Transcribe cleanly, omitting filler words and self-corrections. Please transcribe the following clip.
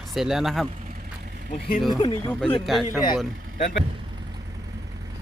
เสร็จแล้วนะครับ มึงเห็น ดู นู่นนี่อยู่ บรรยากาศข้างบน ดันไป